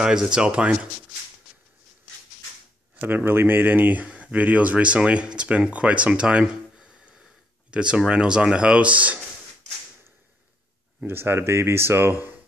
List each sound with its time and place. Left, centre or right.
0.0 s speech: centre
3.0 s speech: right
11.1 s speech: right